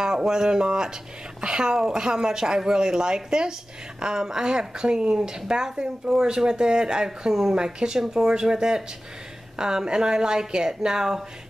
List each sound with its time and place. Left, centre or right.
0.0 s speech: right